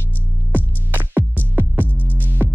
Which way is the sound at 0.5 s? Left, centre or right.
Right.